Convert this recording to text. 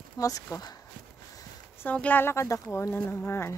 Moscow. So, maglalakad ako na naman.